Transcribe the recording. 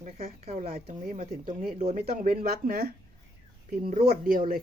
นะคะ เข้าลายตรงนี้มาถึงตรงนี้โดยไม่ต้องเว้นวรรคนะ พิมพ์รวดเดียวเลย